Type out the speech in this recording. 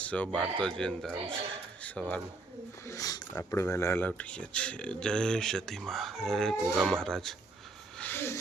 સો 12 તો હજી અંધારું છે સવારમાં. આપણે વહેલા વહેલા ઉઠી ગયા છીએ. જય સતીમાં, જય ગોગા મહારાજ.